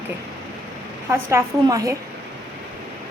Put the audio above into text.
Okay, हा staff room आहे.